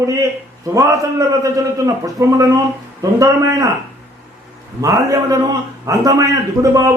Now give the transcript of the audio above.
సువాసనలు వెదజల్లుతున్న పుష్పములను, సుందరమైన మాల్యములను, అందమైన దిగుడు బావు.